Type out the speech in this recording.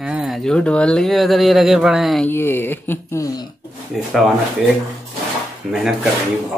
हाँ, झूठ बोल रही है, उधर ये लगे पड़े हैं ये। ये सवाना शेख मेहनत कर रही है।